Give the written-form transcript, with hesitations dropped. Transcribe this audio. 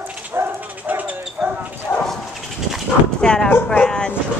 Is that our friend?